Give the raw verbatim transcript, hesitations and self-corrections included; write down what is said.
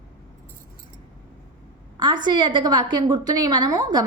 ఆశ్చర్యార్థక వాక్యం గుర్తుని మనము గమ.